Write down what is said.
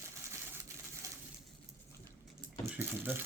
Bu şekilde.